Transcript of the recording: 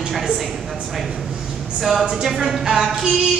Try to sing it. That's what I do. So it's a different key.